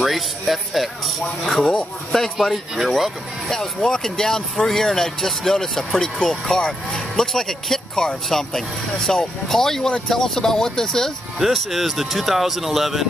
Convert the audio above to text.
RaceFX. Cool. Thanks, buddy. You're welcome. Yeah, I was walking down through here and I just noticed a pretty cool car. Looks like a kit car or something. So, Paul, you want to tell us about what this is? This is the 2011